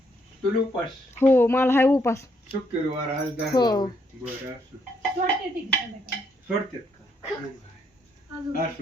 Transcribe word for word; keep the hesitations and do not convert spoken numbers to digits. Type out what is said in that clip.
तुला उपास? हो, मला हाय उपास. शुक्रवार आज धरला. हो. बरं, असू. सोडते ती संध्याकाळी. सोडतात का मग काय? असू.